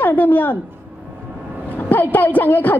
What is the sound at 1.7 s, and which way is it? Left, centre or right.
A woman's voice, left.